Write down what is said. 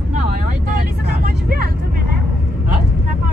Não, é uma ideia. Paulista tem um monte de viado também, né? Hã? Na